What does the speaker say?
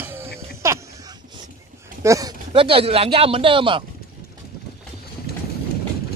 แล้วเกิดอยู่หลังย่ามเหมือนเดิมอ่ะ